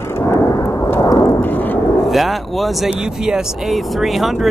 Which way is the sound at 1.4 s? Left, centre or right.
Left.